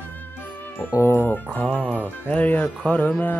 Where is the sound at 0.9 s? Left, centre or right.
Left.